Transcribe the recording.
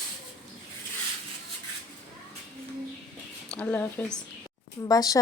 আল্লাহ হাফেজ। বাসা।